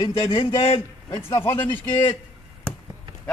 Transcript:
Hinten, hinten, wenn es nach vorne nicht geht.